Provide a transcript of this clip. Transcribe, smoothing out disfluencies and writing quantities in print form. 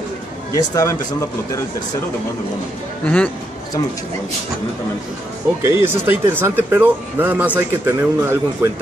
Ya estaba empezando a plotear el tercero de Wonder Woman. Está muy chingón, netamente. Ok, eso está interesante, pero nada más hay que tener algo en cuenta.